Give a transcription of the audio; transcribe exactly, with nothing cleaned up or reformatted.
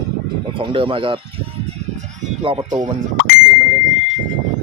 รถของเดิมมาก็ รอบประตูมันปืนมันเล็ก